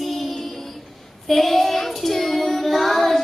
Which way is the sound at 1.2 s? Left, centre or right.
Centre.